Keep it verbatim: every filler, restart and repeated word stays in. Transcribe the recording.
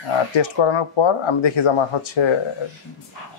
Test করানোর পর আমি দেখি যে আমার হচ্ছে।